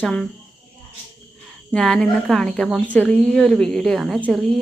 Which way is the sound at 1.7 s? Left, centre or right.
Centre.